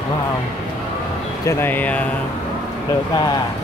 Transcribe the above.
Wow, trên này được à.